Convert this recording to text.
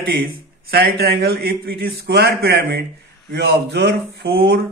That is, side triangle, if it is square pyramid, we observe four.